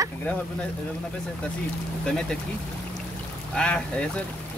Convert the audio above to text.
El cangrejo algunas veces está así. Usted mete aquí. Ah, ese.